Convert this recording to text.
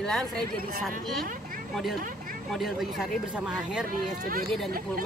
Saya jadi syari, model baju syari bersama Aher di SCBD dan di Pullman.